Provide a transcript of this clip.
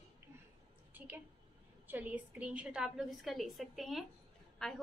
ठीक है। चलिए स्क्रीनशॉट आप लोग इसका ले सकते हैं। I hope.